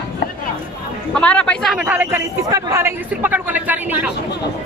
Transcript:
हमारा पैसा हम उठा ले जा रही, किसका भी उठा ले, सिर्फ पकड़ को ले जा रही नहीं।